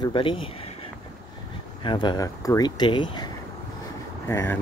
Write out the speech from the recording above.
Everybody, have a great day, and